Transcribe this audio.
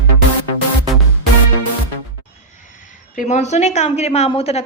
Pre મોન્સૂનની કામગીરીમાં આમોદ.